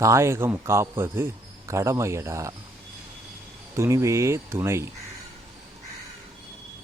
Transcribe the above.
தாயகம் காப்பது கடமையடா, துணிவே துணை.